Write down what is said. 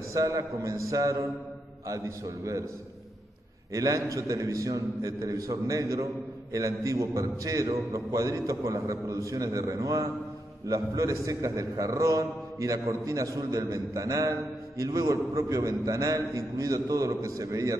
Sala comenzaron a disolverse. El ancho el televisor negro, el antiguo perchero, los cuadritos con las reproducciones de Renoir, las flores secas del jarrón y la cortina azul del ventanal, y luego el propio ventanal, incluido todo lo que se veía.